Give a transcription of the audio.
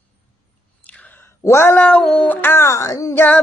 Walau